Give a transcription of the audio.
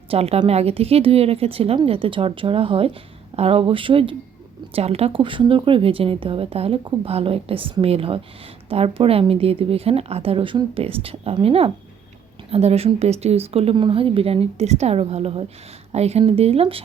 চালটা আমি আগে থেকেই ধুয়ে রেখেছিলাম যাতে ঝরঝরা হয়। আর অবশ্যই চালটা খুব সুন্দর করে ভেজে নিতে হবে, তাহলে খুব ভালো একটা স্মেল হয়। তারপরে আমি দিয়ে দেবো এখানে আদা রসুন পেস্ট। আমি না আদা রসুন পেস্ট ইউজ করলে মনে হয় বিরিয়ানির টেস্টটা আরও ভালো হয়। আর এখানে দিয়ে দিলাম।